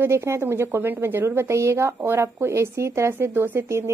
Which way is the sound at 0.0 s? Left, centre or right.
Right.